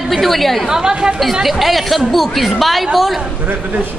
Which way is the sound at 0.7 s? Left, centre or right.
Centre.